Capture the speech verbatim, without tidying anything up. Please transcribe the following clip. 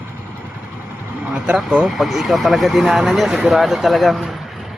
Mga truck oh, pag ikaw talaga dinaanan niya, sigurado talagang.